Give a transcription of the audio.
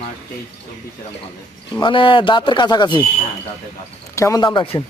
23-24 এরকম হবে। মানে দাঁতের কাছাকাছি। হ্যাঁ, দাঁতের কাছাকাছি। কেমন দাম রাখছেন?